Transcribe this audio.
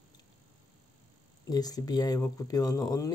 Если бы я его купила, но он